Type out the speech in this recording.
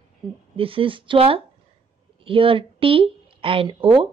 This is 12. Here T and O.